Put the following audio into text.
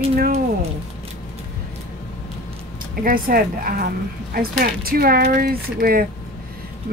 Me know. Like I said, I spent 2 hours with